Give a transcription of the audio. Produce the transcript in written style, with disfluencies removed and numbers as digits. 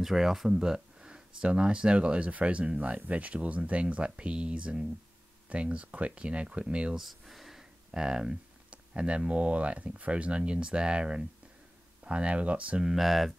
Very often, but still nice. And then we've got loads of frozen like vegetables and things like peas and things, quick, you know, quick meals. And then more like I think frozen onions there, and behind there we've got some